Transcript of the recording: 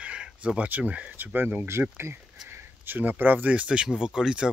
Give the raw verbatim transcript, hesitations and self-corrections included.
Zobaczymy, czy będą grzybki, czy naprawdę jesteśmy w okolicach.